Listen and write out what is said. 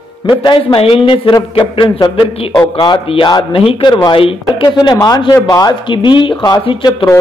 मिफ्ताह इस्माइल ने सिर्फ कैप्टन सफदर की औकात याद नहीं करवाई, बल्कि सुलेमान शहबाज की भी खासी चतरोल।